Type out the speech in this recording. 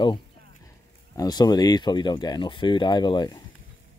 And some of these probably don't get enough food either, like.